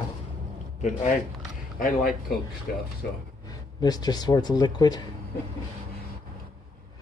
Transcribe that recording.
But I like Coke stuff, so. Mr. Swartz liquid.